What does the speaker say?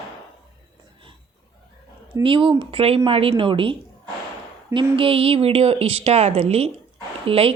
ನೀವು ಟ್ರೈ ಮಾಡಿ ನೋಡಿ. ನಿಮಗೆ ಈ ವಿಡಿಯೋ ಇಷ್ಟ ಆದಲ್ಲಿ ಲೈಕ್.